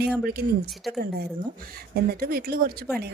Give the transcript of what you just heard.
മണിയാകുമ്പോഴേക്കും നീച്ചിട്ടൊക്കെ ഉണ്ടായിരുന്നു. എന്നിട്ട് വീട്ടിൽ കുറച്ച് പണികൾ.